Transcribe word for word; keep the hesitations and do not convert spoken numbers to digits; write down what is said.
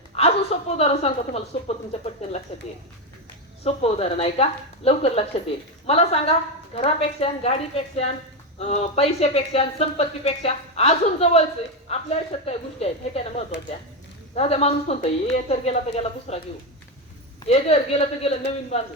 अजून सोपं उदाहरण सांगतो तुम्हाला, सोपं तुमच्या पटकन लक्षात येईल. सोपं उदाहरण आहे का, लवकर लक्षात येईल. मला सांगा, घरापेक्षा, गाडीपेक्षा, अं, पैशापेक्षा, संपत्तीपेक्षा अजून जवळचे आपल्या आयुष्यात काही गोष्टी आहेत, हे काय ना महत्वाच्या? जाऊ द्या, माणूस म्हणतो हे तर गेला तर गेला, दुसरा घेऊ, हे घर गेलं तर गेलं, नवीन बांधू.